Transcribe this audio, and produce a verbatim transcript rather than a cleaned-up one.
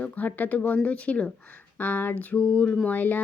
ঘরটা তো বন্ধ ছিল, আর ঝুল ময়লা।